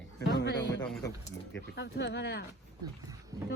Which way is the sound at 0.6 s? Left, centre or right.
Centre.